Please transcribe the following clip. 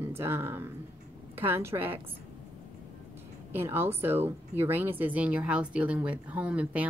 contracts. And also, Uranus is in your house dealing with home and family.